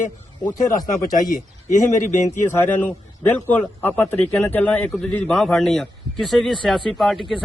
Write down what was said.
اوتھے رستہ پہنچائیے۔ ایہہ میری بینتی ہے ساریاں نوں۔ بالکل آپاں طریقے نال چلنا، اک دوجے دی بانہہ پھڑنی آ۔ کسے وی سیاسی پارٹی، کسے۔